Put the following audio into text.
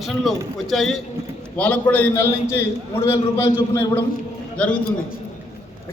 పెన్షన్లు వచ్చాయి. వాళ్ళకు కూడా ఈ నెల నుంచి 3,000 రూపాయల చొప్పున ఇవ్వడం జరుగుతుంది.